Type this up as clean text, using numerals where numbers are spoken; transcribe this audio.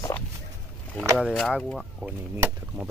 Pulga de agua o nimita, como